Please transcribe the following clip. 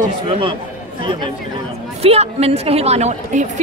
De svømmer fire mennesker hele vejen. Fire mennesker hele vejen rundt.